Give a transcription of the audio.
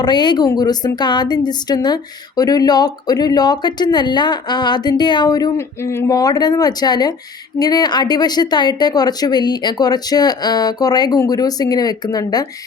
കുറേ ഗുങ്കുറൂസ് നമുക്ക് ആദ്യം ജസ്റ്റ് ഒന്ന് ഒരു ലോക്കറ്റ് എന്നല്ല, അതിന്റെ ആ ഒരു മോഡലെന്ന് വെച്ചാൽ ഇങ്ങനെ അടിവശത്തായിട്ട് കുറച്ച് കുറേ ഗുങ്കുരൂസ് ഇങ്ങനെ വെക്കുന്നുണ്ട്.